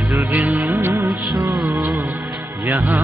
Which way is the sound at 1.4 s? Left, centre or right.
Right.